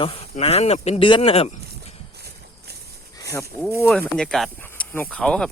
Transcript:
เนาะนานนะเป็นเดือนนะครับ ครับโอ้ยบรรยากาศนกเขาครับ